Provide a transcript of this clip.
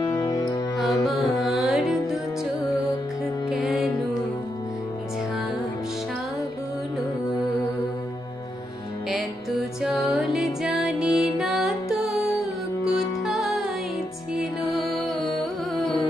আমার দু চোখ কেন ঝাপসা হলো? এত জল জানি না তো কোথায় ছিল।